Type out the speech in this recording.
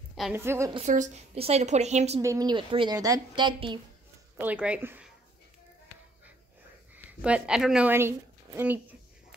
And if there's decided to put a Hampton Bay Minuet 3 there, that'd be really great. But I don't know any.